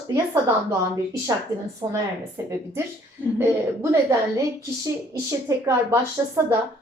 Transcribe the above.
Yasadan doğan bir iş akdinin sona erme sebebidir. Bu nedenle kişi işe tekrar başlasa da